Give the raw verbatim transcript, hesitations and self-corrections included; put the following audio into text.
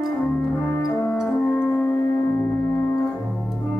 (no speech)